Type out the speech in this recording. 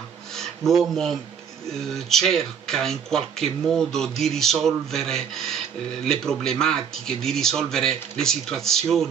L'uomo cerca in qualche modo di risolvere le problematiche, di risolvere le situazioni.